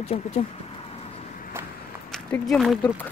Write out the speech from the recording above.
Пойдем, пойдем. Ты где, мой друг?